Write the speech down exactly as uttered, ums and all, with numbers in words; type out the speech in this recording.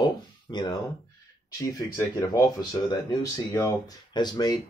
You know, Chief Executive Officer, that new C E O has made